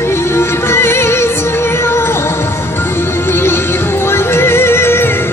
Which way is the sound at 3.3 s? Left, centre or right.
Left.